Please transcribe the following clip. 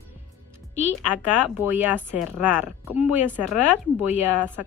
Y acá voy a cerrar. ¿Cómo voy a cerrar? Voy a sacar